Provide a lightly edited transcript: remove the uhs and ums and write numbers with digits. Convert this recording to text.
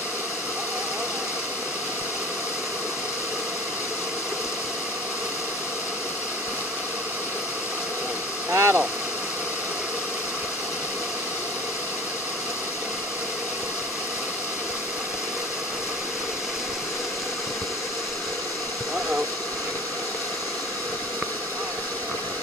Paddle. Uh-oh.